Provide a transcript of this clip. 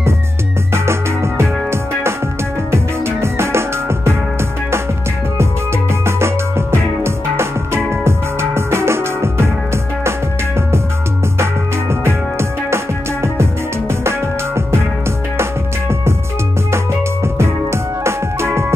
(no speech)